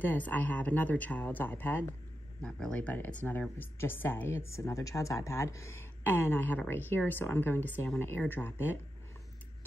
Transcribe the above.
This, I have another child's iPad. Not really, but it's another, just say it's another child's iPad. And I have it right here. So I'm going to say I want to AirDrop it.